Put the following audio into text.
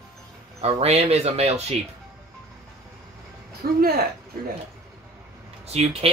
A ram is a male sheep. True that. True that. So you can't.